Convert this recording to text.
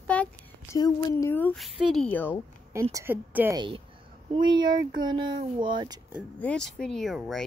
Back to a new video, and today we are gonna watch this video right.